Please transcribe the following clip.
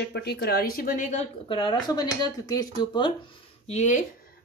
चटपटी करारी सी बनेगा, करारा सा बनेगा, क्योंकि इसके ऊपर ये।